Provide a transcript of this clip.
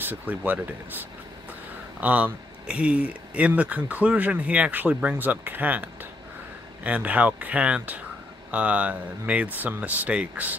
Basically what it is. In the conclusion, he actually brings up Kant and how Kant made some mistakes.